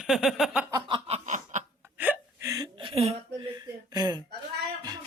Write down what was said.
Tawa tuloy siya. Parang ayaw ko.